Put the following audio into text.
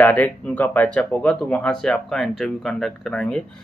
Direct उनका patch up होगा, तो वहाँ से आपका इंटरव्यू कंडक्ट कराएंगे।